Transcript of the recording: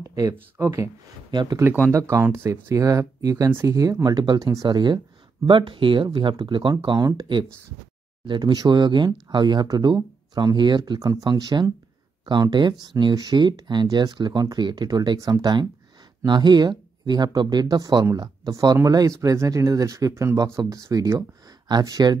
Ifs. Okay, you have to click on the COUNTIFS. You can see here multiple things are here, but here we have to click on COUNTIFS. Let me show you again how you have to do. From here, click on function, COUNTIFS, new sheet, and just click on create. It will take some time. Now here we have to update the formula. The formula is present in the description box of this video. I have shared.